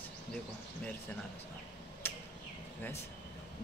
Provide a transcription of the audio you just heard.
देखो मेरे से नाराज गाइस।